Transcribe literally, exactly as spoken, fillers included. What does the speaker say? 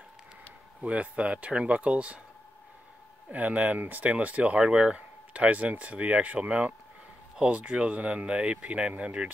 with uh, turnbuckles, and then stainless steel hardware ties into the actual mount, holes drilled, and then the A P nine hundred.